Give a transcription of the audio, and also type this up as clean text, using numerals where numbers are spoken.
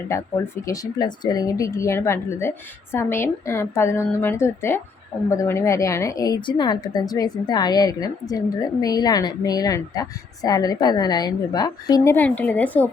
കേട്ടോ. ക്വാളിഫിക്കേഷൻ +2 അല്ലെങ്കിൽ ഡിഗ്രിയാണ് പറഞ്ഞിട്ടുള്ളത്. സമയം 11 മണി തൊട്ട് 9 മണി വരെയാണ്. ഏജ് 45 വയസ്സിന് താഴെയായിരിക്കണം. ജെൻഡർ മെയിലാണ് കേട്ടോ. സാലറി 14,000 രൂപ. പിന്നെ പറഞ്ഞിട്ടുള്ളത്.